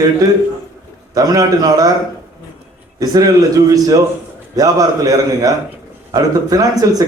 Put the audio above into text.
Estate தமிழ்நாட்டு நாடார் இஸ்ரேலில் ஜூவிஷோ வியாபாரத்தில் இறங்குங்க. அடுத்து ஃபினான்சியல்.